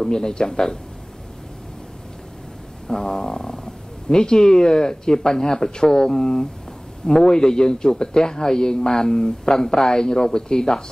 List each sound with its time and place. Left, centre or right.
0.0 s speech: left
2.9 s speech: left